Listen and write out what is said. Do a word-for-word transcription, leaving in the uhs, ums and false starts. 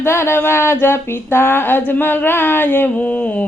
દરવાજા પિતા અજમલ રાય હું.